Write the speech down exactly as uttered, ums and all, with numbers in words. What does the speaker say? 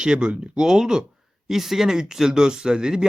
İkiye bölünüyor. Bu oldu. Hisse gene üç yüz elli dört yüz dedi. Bir